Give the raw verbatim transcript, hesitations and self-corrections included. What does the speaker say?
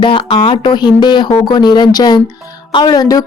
Auto ಹಿಂದೆಯೇ ಹೋಗೋ ನಿರಂಜನ್ ಅವಳೊಂದು.